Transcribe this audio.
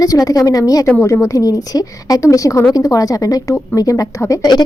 চুলা থেকে আমি নামিয়ে একটা মোল্ডের মধ্যে নিয়ে নিচ্ছি। একদম বেশি ঘন কিন্তু করা যাবে না, একটু মিডিয়াম রাখতে হবে। তো এটা।